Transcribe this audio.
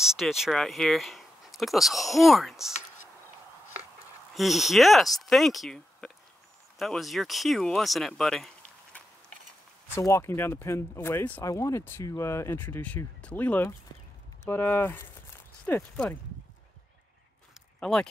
Stitch right here. Look at those horns. Yes, thank you. That was your cue, wasn't it, buddy? So walking down the pen a ways, I wanted to introduce you to Lilo, but Stitch, buddy, I like